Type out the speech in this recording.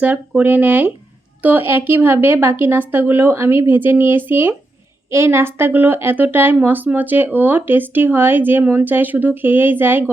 করে নেয়। তো একইভাবে বাকি নাস্তাগুলোও আমি ভেজে নিয়েছি। এই নাস্তাগুলো এতটাই মচমচে ও টেস্টি হয় যে মন চায় শুধু খেয়েই যায়।